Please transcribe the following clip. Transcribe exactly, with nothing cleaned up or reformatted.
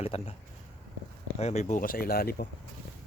Palitan na. Ay, may bunga sa ilalim oh.